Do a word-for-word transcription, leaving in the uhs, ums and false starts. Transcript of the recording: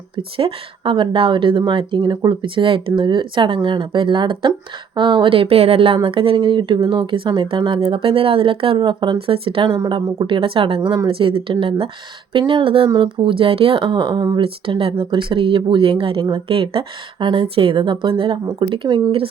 കുളിപ്പിച്ച് അവരുടെ ആ ഒരു ഇത് മാറ്റി ഇങ്ങനെ കുളിപ്പിച്ച് കയറ്റുന്നൊരു ചടങ്ങാണ്. അപ്പോൾ എല്ലായിടത്തും ഒരേ പേരല്ല എന്നൊക്കെ ഞാനിങ്ങനെ യൂട്യൂബിൽ നോക്കിയ സമയത്താണ് അറിഞ്ഞത്. അപ്പോൾ എന്തായാലും അതിലൊക്കെ ഒരു റെഫറൻസ് വെച്ചിട്ടാണ് നമ്മുടെ അമ്മുക്കുട്ടിയുടെ ചടങ്ങ് നമ്മൾ ചെയ്തിട്ടുണ്ടായിരുന്നത്. പിന്നെ ഉള്ളത് നമ്മൾ പൂജാരിയെ വിളിച്ചിട്ടുണ്ടായിരുന്നു. അപ്പോൾ ഒരു ചെറിയ പൂജയും കാര്യങ്ങളൊക്കെ ആയിട്ട് ആണ് ചെയ്തത്. അപ്പോൾ എന്തായാലും അമ്മുക്കുട്ടിക്ക് ഭയങ്കര.